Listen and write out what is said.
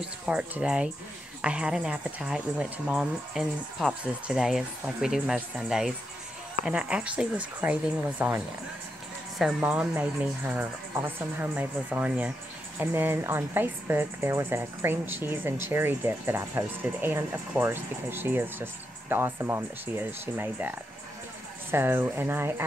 Part today, I had an appetite. We went to Mom and Pops's today, as like we do most Sundays, and I actually was craving lasagna. So Mom made me her awesome homemade lasagna. And then on Facebook, there was a cream cheese and cherry dip that I posted. And of course, because she is just the awesome mom that she is, she made that. So, and I